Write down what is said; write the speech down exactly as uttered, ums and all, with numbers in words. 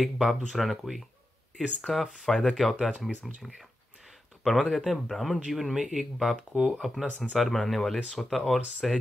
एक बाप दूसरा न कोई। इसका फ़ायदा क्या होता है आज हम ये समझेंगे। तो परमात्मा कहते हैं ब्राह्मण जीवन में एक बाप को अपना संसार बनाने वाले स्वतः और सहज।